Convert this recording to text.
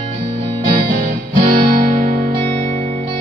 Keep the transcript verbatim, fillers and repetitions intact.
(no speech)